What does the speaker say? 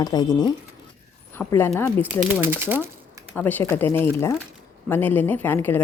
ಮಾಡ್ತಾಯಿದ್ದೀನಿ. ಹಪ್ಪಳನ ಬಿಸಿಲಲ್ಲಿ ಒಣಗಿಸೋ ಅವಶ್ಯಕತೆಯೇ ಇಲ್ಲ, ಮನೆಯಲ್ಲೇ ಫ್ಯಾನ್ ಕೆಳಗಡೆ.